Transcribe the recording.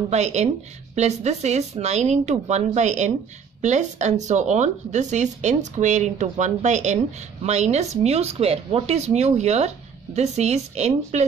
By n plus this is 9 into 1 by n plus and so on. This is n square into 1 by n minus mu square. What is mu here? This is n plus